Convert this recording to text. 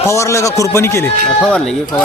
फवारलं का खुरपणी केली? फवारले.